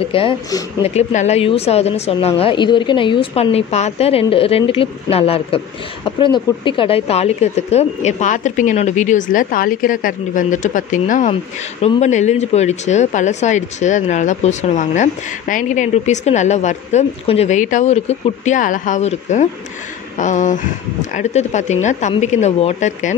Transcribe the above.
இருக்கேன். இந்த கிளிப் நல்லா யூஸ் ஆகுதுன்னு சொன்னாங்க. இது வரைக்கும் நான் யூஸ் பண்ணி பார்த்தேன். ரெண்டு கிளிப் நல்லாயிருக்கு. அப்புறம் இந்த குட்டி கடாய் தாளிக்கிறதுக்கு பார்த்துருப்பீங்க என்னோடய வீடியோஸில், தாளிக்கிற கரண்டி வந்துட்டு பார்த்திங்கன்னா ரொம்ப நெளிஞ்சு போயிடுச்சு, பழசாயிடுச்சு. அதனால தான் புதுசு ஒன்று வாங்கினேன். 99 ருபீஸ்க்கு நல்லா ஒர்த்து, கொஞ்சம் வெயிட்டாகவும் இருக்குது, குட்டியாக அழகாகவும் இருக்குது. அடுத்தது பார்த்திங்கன்னா தம்பிக்கு இந்த வாட்டர் can.